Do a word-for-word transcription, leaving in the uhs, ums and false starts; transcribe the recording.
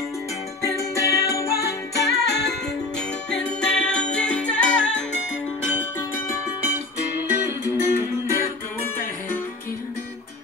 Been there one time, been there two times. Mm, never going back again.